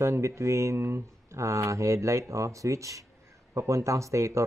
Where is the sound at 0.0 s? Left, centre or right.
Right.